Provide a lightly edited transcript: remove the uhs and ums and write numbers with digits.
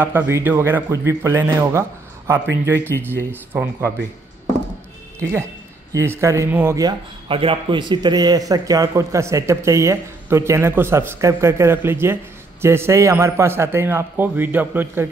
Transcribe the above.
आपका वीडियो वगैरह कुछ भी प्ले नहीं होगा। आप इंजॉय कीजिए इस फ़ोन को अभी, ठीक है। ये इसका रिमूव हो गया। अगर आपको इसी तरह ऐसा QR code का सेटअप चाहिए तो चैनल को सब्सक्राइब करके रख लीजिए। जैसे ही हमारे पास आते ही मैं आपको वीडियो अपलोड करके।